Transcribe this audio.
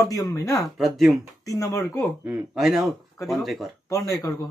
प्रद्युम होइन? प्रद्युम। 3 नम्बरको? होइन हौ, 15 एकड़। 15 एकड़को।